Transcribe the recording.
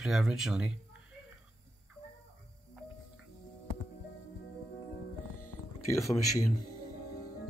Player originally. Beautiful machine.